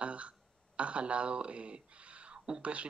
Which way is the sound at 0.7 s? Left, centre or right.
Right.